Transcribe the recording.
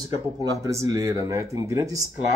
Música popular brasileira, né? Tem grandes clássicos.